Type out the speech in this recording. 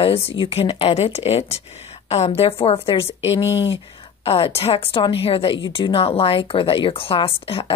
You can edit it. Therefore, if there's any text on here that you do not like or that your class